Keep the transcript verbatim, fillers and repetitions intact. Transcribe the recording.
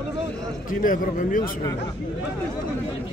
ديناه ب أربعمية وسبعين.